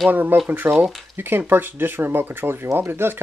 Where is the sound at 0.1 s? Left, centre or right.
Right.